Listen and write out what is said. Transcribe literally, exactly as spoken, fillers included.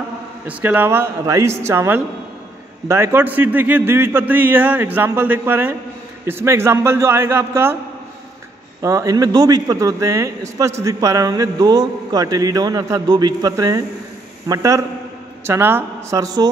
इसके अलावा राइस, चावल। डाइकॉट सीड देखिए द्विबीजपत्री, यह एग्जाम्पल देख पा रहे हैं। इसमें एग्जाम्पल जो आएगा आपका, इनमें दो बीजपत्र होते हैं, स्पष्ट दिख पा रहे होंगे, दो कॉटिलीडोन अर्थात दो बीजपत्र हैं। मटर, चना, सरसों।